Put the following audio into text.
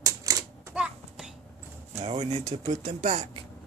Now we need to put them back.